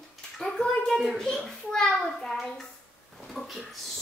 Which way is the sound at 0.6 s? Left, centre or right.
Centre.